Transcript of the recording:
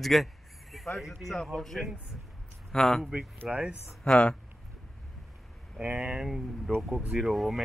गए। हाँ। 2 big fries. हाँ। And दो Coke Zero. वो मैं।